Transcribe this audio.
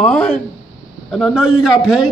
And I know you got paid.